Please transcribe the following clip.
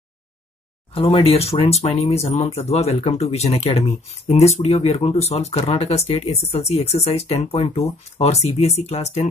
Hello my dear students, my name is Hanumanth Ladwa. Welcome to Vision Academy. In this video we are going to solve Karnataka State SSLC exercise 10.2 or CBSE class 10.